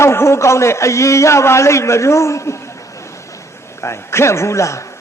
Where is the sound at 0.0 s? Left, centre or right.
Left.